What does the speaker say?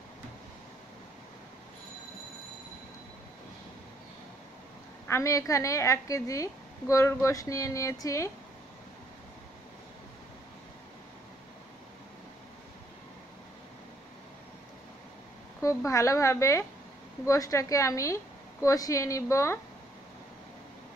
আমি এখানে 1 কেজি গরুর গোশ নিয়ে নিয়েছি। খুব ভালোভাবে গোশটাকে আমি কষিয়ে নিব।